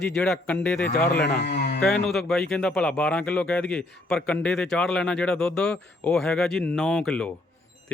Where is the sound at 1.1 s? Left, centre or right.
Left.